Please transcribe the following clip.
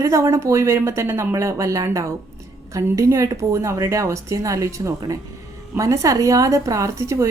ഒരു തവണ പോയി വരുമ്പോൾ തന്നെ നമ്മൾ വല്ലാണ്ടാവും. കണ്ടിന്യൂ ആയിട്ട് പോകുന്ന അവരുടെ അവസ്ഥയെന്ന് ആലോചിച്ച് നോക്കണേ. മനസ്സറിയാതെ പ്രാർത്ഥിച്ചു പോയി.